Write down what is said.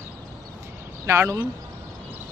நானும்.